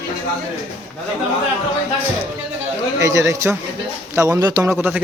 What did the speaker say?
এই যে দেখছো। তা বন্ধু, তোমরা কোথা থেকে?